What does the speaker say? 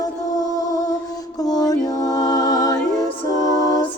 Клоняється.